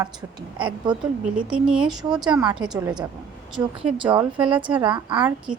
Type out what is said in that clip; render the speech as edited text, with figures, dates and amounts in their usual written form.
ছুটি। এক বোতল বিলিতি নিয়ে সোজা মাঠে চলে যাব। চোখের জল ফেলা ছাড়া আর কি।